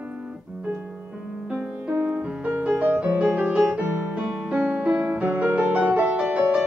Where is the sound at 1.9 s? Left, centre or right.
Right.